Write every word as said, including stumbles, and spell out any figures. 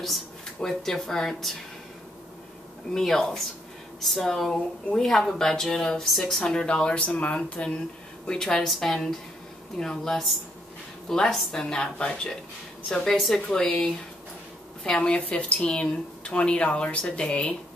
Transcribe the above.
With different meals. So we have a budget of six hundred dollars a month, and we try to spend, you know, less, less than that budget. So basically, a family of fifteen, twenty dollars a day.